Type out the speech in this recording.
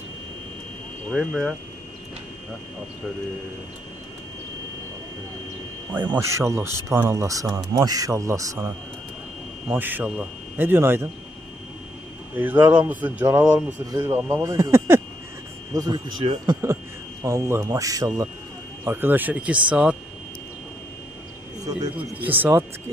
Oraya mı ya? Heh, aferin. Aferin. Ay maşallah, subhanallah sana. Maşallah sana. Maşallah. Ne diyorsun Aydın? Ejderha mısın, canavar mısın, nedir anlamadım ki. Nasıl bir kuş ya? Allah maşallah. Arkadaşlar 2 saat 2 saat.